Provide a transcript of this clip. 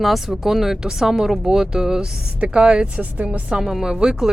Нас виконують ту саму роботу, стикаються з тими самими викликами.